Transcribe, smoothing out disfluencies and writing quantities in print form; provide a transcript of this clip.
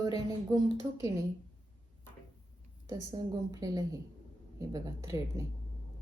दोऱ्याने गुंफतो की नाही, तसं गुंफलेलं हे. हे बघा थ्रेडने.